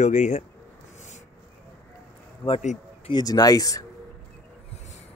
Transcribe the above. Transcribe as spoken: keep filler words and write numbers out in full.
हो गई है, but it is nice.